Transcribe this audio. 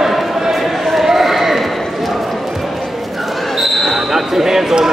Not two hands on.